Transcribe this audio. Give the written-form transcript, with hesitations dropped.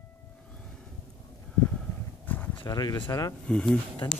¿Se va a regresar a? Están.